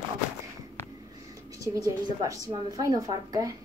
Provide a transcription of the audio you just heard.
O tak. Byście widzieli, zobaczcie, mamy fajną farbkę.